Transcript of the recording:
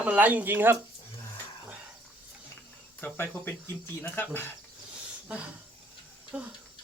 มันร้ายจริงๆครับ ต่อไปคงเป็นกิมจินะครับ